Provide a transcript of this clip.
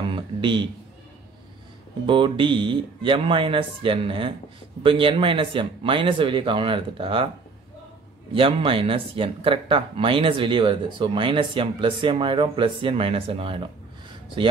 D. இப்போது D M minus என்னு, இப்போ இங்கே என் மைனஸ் எம், மைனஸை வெளியே காமனாக எடுத்துட்டா M minus n, கரெக்டாக? மைனஸ் வெளியே வருது. So minus M plus M ஆகிடும், plus n minus n ஆகிடும். ஸோ.